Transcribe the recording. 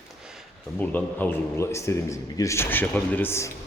Buradan havuzumuza istediğimiz gibi giriş çıkış yapabiliriz.